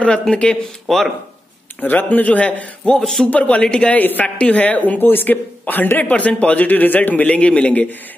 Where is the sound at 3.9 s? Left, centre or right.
Left.